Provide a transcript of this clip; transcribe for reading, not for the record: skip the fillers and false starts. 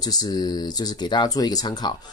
就是给大家做一个参考。